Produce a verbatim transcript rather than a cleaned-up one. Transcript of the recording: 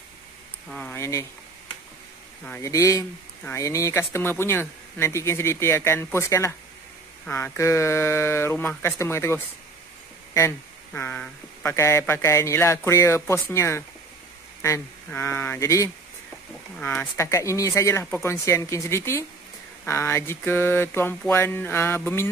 Ha, ini. Ha, jadi ha, ini customer punya. Nanti King C D T akan postkan lah, ha, ke rumah customer terus. Kan? Ha, pakai pakai ni lah courier postnya. Kan? Ha, jadi ha, setakat ini sajalah perkongsian King C D T. Ha, jika tuan-puan ha, berminat.